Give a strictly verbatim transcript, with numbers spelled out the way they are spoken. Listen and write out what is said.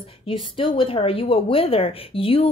You stood with her. You were with her. You